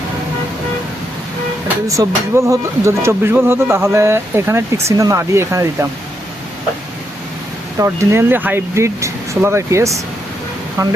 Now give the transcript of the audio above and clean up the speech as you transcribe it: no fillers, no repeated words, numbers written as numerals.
যদি 24 ভোল্ট হতো তাহলে এখানে টিক চিহ্ন না দিয়ে এখানে দিতাম। এটা originally hybrid solar IPS.